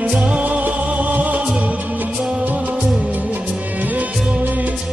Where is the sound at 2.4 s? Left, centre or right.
Right.